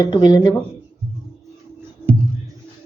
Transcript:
একটু বেলে নেব।